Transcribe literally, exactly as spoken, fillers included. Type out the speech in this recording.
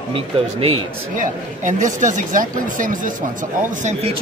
meet those needs. Yeah, and this does exactly the same as this one. So all the same features.